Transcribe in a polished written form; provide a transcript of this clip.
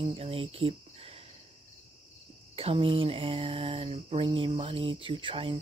And they keep coming and bringing money to try and